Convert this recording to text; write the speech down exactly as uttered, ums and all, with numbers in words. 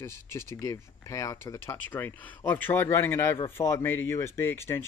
Just, just to give power to the touchscreen. I've tried running it over a five meter U S B extension.